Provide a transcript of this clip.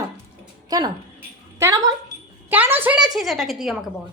কেন কেন বল, কেন ছেড়েছিস এটাকে তুই আমাকে বল।